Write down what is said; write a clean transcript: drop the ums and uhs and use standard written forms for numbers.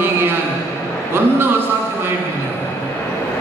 നീങ്ങിയാൽ ഒന്നും അസാധ്യമായിട്ടില്ല.